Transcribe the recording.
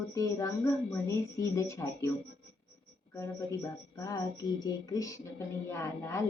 તે રંગ મને સીધ છાંટ્યો. ગણપતિ બાપ્પા કી જય, કૃષ્ણ કનૈયા લાલ.